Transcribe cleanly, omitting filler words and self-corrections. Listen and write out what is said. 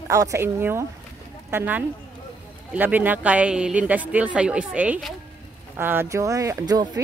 Out sa inyo tanan. Ilabi na kay Linda Steele sa USA. Joy, Jofi.